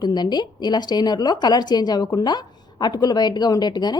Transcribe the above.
ఉంటుందండి. ఇలా స్ట్రైనర్లో colour change అవ్వకుండా అటుకులు వైట్గా ఉండేట్టుగానే.